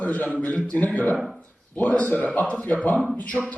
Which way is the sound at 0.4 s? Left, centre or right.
Left.